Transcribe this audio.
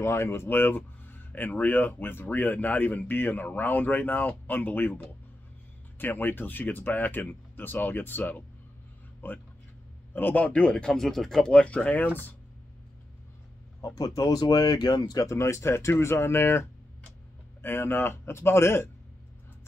With Liv and Rhea, with Rhea not even being around right now, unbelievable. Can't wait till she gets back and this all gets settled. But that'll about do it. It comes with a couple extra hands. I'll put those away. Again, it's got the nice tattoos on there. And that's about it.